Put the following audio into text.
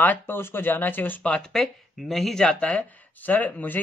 Path पे उसको जाना चाहिए उस पाथ पे नहीं जाता है। सर मुझे।